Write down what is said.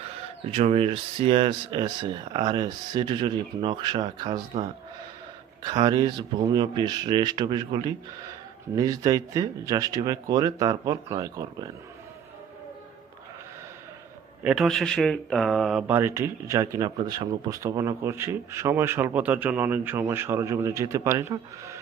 জমির CSSA, RS, city জরিপ, নকশা, খাজনা, খারিজ, ভূমি অফিস, রেজিস্ট্রি অফিসগুলি নিজ দায়িত্বে জাস্টিফাই করে তারপর ক্রয় করবেন। এটা হচ্ছে সেই বাড়িটি যা কিনা আপনাদের সামনে উপস্থাপনা করছি। সময় স্বল্পতার জন্য অনেক সময় সরজমিনে যেতে পারি না।